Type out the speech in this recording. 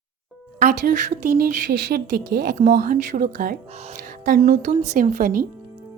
1803-এর শেষের দিকে এক মহান সুরকার তার নতুন সিম্ফনি।